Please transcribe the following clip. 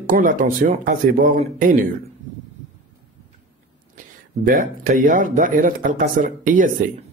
Quand la tension à ces bornes est nulle. ب. تيار دائرة القصر IC.